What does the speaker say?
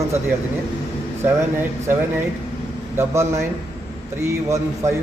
ಒಂದು ಸತಿ ಹೇಳ್ತೀನಿ, 787899315.